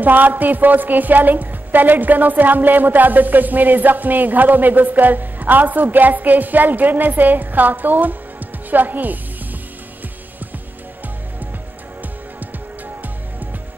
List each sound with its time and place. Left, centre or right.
0.0 s a woman's voice: right